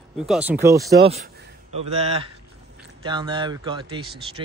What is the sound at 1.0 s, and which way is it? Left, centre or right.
Speech, centre.